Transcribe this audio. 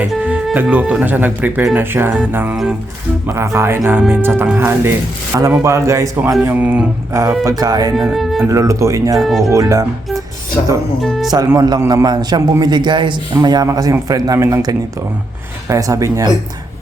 Nagluto na siya, nag-prepare na siya ng makakain namin sa tanghali. Alam mo ba guys kung ano yung pagkain na lulutuin niya o ulam? Salmon. Salmon lang naman. Siyang bumili guys. Mayaman kasi yung friend namin ng ganito. Kaya sabi niya,